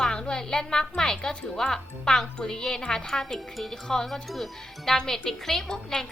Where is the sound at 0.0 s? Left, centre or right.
Left.